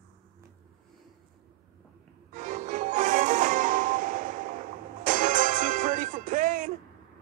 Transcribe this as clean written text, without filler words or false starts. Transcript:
Too pretty for pain.